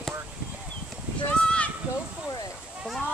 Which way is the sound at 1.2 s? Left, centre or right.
Centre.